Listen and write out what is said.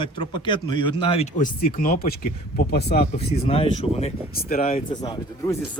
Електропакет, ну і от навіть ось ці кнопочки по Passat всі знають, що вони стираються завжди. Друзі,